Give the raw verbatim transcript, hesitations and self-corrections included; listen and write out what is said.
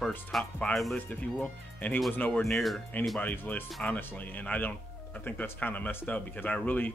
First top five list, if you will, and he was nowhere near anybody's list, honestly. And I don't, I think that's kind of messed up because I really